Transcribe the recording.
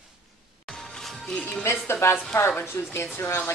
You missed the best part when she was dancing around like.